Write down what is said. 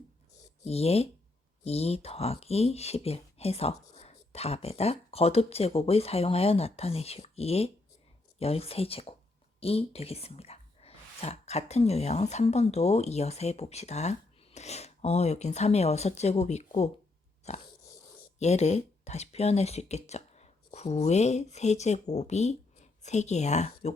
2에 2 더하기 11 해서 답에다 거듭제곱을 사용하여 나타내시오. 2의 13제곱이 되겠습니다. 자, 같은 유형 3번도 이어서 해봅시다. 여긴 3의 6제곱이 있고, 자, 얘를 다시 표현할 수 있겠죠. 9의 세제곱이 3개야.